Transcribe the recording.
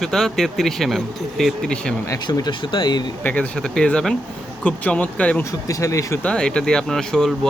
সুতা 33 mm, 33 mm 100 metre সুতা এই প্যাকেজের সাথে পেয়ে যাবেন। খুব চমৎকার এবং শক্তিশালী এই সুতা। এটা দিয়ে আপনারা শোল,